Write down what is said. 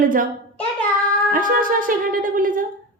যাও। আসো আসো আসো, এখানটাতে বলে যাও।